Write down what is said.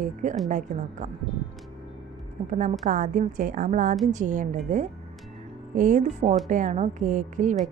Cake ഉണ്ടാക്കി നോക്കാം. അപ്പോൾ നമ്മൾ ആദ്യം ചെയ്യേണ്ടത് ഏത് ഫോട്ടോയാണോ കേക്കിൽ.